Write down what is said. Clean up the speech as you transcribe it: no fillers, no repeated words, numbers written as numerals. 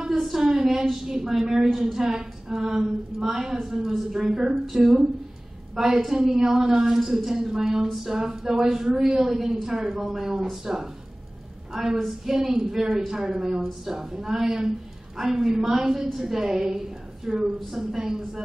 This time I managed to keep my marriage intact. My husband was a drinker too. By attending Alanon to attend to my own stuff, though I was really getting tired of all my own stuff. I was getting very tired of my own stuff, and I'm reminded today through some things that